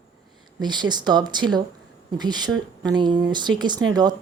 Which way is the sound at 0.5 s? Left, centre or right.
Centre.